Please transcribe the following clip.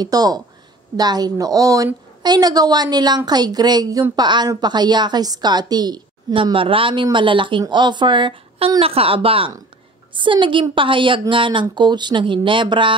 Ito dahil noon ay nagawa nilang kay Greg yung paano pa kaya kay Scottie na maraming malalaking offer ang nakaabang. Sa naging pahayag nga ng coach ng Ginebra.